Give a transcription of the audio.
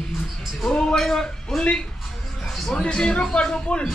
Oh, why only zero quadruple.